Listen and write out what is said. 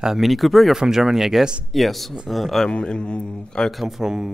Mini Cooper, you're from Germany, I guess. Yes, I come from